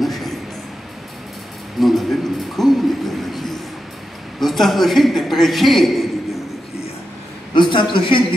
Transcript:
Nascente non aveva alcuna ideologia. Lo Stato nascente precede l'ideologia. Lo Stato nascente.